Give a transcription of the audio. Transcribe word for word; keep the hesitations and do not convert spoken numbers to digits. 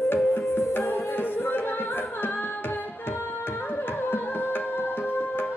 రుద్రుడవని.